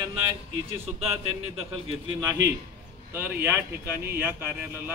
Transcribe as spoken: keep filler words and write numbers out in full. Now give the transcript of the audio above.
त्यांना याची सुद्धा त्यांनी दखल घेतली नाही तर या ठिकाणी या कार्यालयाला.